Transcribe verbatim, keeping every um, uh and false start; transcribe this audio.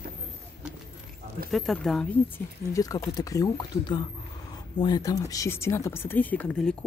Вот это да, видите, идет какой-то крюк туда. Ой, а там вообще стена-то, посмотрите, как далеко.